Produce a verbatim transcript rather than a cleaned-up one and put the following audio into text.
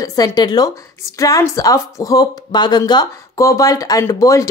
సెంటర్లో strands of hope భాగంగా cobalt and bold.